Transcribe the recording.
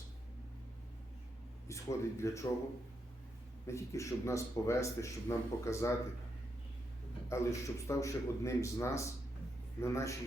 І сходить для чого? Не тільки щоб нас повести, щоб нам показати, але щоб, ставши одним з нас, на нашій